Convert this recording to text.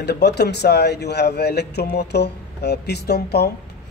On the bottom side you have an electromotor piston pump.